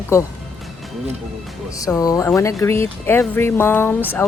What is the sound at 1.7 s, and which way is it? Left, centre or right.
Speech, centre.